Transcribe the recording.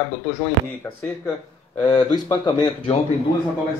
Dr. João Henrique, acerca do espancamento de ontem duas adolescentes.